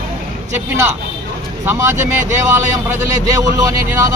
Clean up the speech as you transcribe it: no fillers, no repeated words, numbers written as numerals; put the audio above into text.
చెప్పిన సమాజమే దేవాలయం, ప్రజలే దేవుళ్ళు అనే నినాదం.